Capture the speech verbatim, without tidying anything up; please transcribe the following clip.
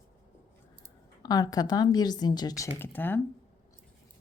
Arkadan bir zincir çektim.